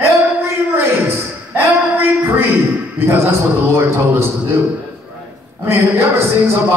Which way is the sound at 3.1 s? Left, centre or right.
Right.